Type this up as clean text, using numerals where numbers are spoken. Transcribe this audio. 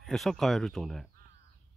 餌変えるとね。